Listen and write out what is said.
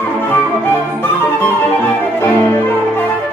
(no speech)